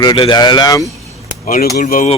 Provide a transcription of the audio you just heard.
রোডে দাঁড়ালাম, অনুকূলবাবু।